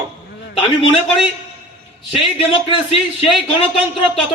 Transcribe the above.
তা আমি মনে করি সেই ডেমোক্রেসি, সেই গণতন্ত্র তত।